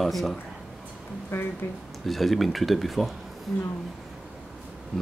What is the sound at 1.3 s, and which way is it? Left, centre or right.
Speech, left.